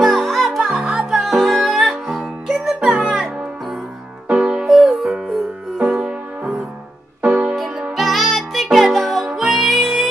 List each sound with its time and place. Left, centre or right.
0.0 s music: centre
1.2 s music: centre
4.3 s music: centre
4.6 s music: centre
5.8 s music: centre
7.9 s music: centre